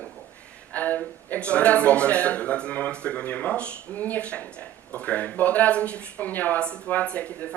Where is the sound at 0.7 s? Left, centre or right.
Left.